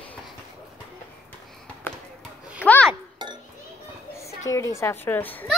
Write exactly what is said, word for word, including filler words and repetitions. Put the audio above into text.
Come on! Security's after us.